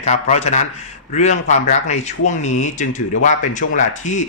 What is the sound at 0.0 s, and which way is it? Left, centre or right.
Speech, centre.